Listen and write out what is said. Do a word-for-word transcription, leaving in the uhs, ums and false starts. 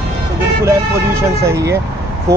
तो बिल्कुल and position सही है।